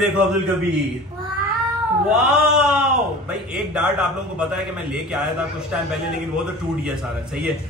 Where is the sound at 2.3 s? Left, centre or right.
Centre.